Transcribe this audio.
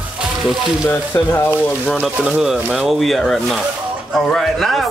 So, Q, man, tell me how I was growing up in the hood, man. Where we at right now? All right now.